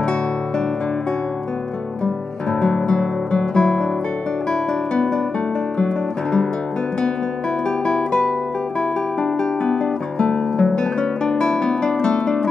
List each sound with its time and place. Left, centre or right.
2.6 s guitar: centre
4.5 s music: centre
7.8 s music: centre